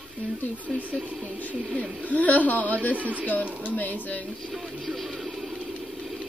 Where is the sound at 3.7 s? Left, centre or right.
Left.